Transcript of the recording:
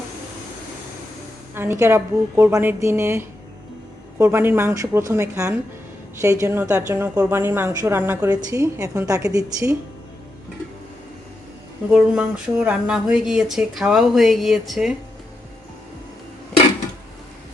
আনিকার আব্বু কোরবানির দিনে কোরবানির মাংস প্রথমে খান, সেই জন্য তার জন্য কোরবানির মাংস রান্না করেছি, এখন তাকে দিচ্ছি। গরুর মাংস রান্না হয়ে গিয়েছে, খাওয়াও হয়ে গিয়েছে।